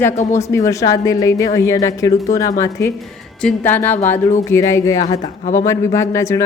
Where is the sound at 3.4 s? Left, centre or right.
Centre.